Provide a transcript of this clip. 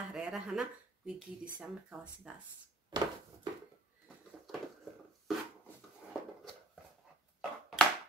Hareerahana way diidaysaa. Marka waa sidaas.